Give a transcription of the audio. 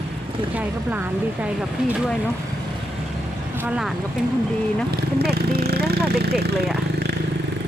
ดีใจกับหลานดีใจกับพี่ด้วยเนาะ แล้วก็หลานก็เป็นคนดีเนาะเป็นเด็กดีตั้งแต่เด็ก ๆ เลยอะ